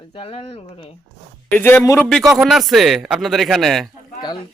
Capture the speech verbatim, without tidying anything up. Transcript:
এই যে মুরব্বী কখন আসছে আপনাদের এখানে? কাল।